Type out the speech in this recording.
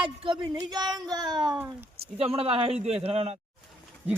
આજ કભી નહીં જાએંગા. ઈ તો હમણાં તો આવી દે.